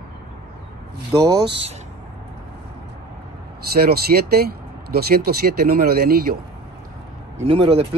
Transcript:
207, 207 número de anillo. Y número de